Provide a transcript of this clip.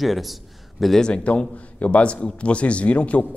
Sujeiras, beleza? Então, vocês viram que eu